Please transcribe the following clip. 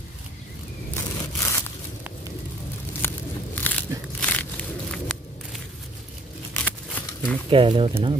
มันแก่เร็วแต่เนาะ